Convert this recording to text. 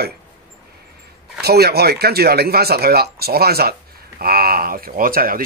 去，套入去，跟住又擰翻實佢啦，鎖翻實。啊！我真係有啲。